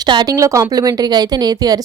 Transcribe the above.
Starting లో కాంప్లిమెంటరీగా అయితే నేతి.